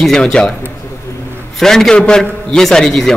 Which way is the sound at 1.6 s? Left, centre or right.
Centre.